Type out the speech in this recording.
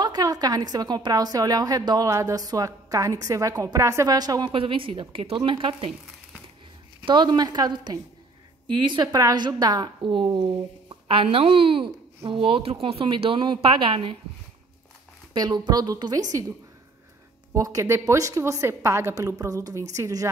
Aquela carne que você vai comprar, você olhar ao redor lá da sua carne que você vai comprar, você vai achar alguma coisa vencida, porque todo mercado tem. Todo mercado tem. E isso é para ajudar o outro consumidor não pagar, né? Pelo produto vencido. Porque depois que você paga pelo produto vencido, já